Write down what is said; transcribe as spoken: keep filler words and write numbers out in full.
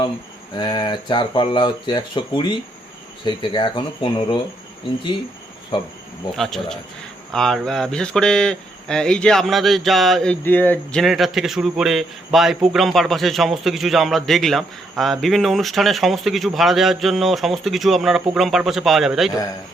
আহ, চার পাল্লা হচ্ছে একশো কুড়ি, সেই থেকে এখনও পনেরো ইঞ্চি সব বক্স করা আচ্ছা আচ্ছা আছে। আর আহ, বিশেষ করে আহ, এই যে আপনাদের যা এই জেনারেটর থেকে শুরু করে বা এই প্রোগ্রাম পারপাসে সমস্ত কিছু যা আমরা দেখলাম, আহ, বিভিন্ন অনুষ্ঠানে সমস্ত কিছু ভাড়া দেওয়ার জন্য সমস্ত কিছু আপনারা প্রোগ্রাম পারপাসে পাওয়া যাবে, তাই তো? হ্যাঁ।